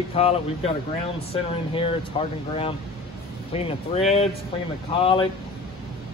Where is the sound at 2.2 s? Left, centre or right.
Centre.